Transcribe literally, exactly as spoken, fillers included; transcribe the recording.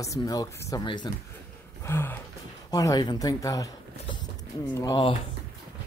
Some milk for some reason. Why do I even think that? Oh.